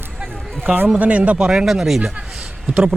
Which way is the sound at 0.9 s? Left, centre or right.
Right.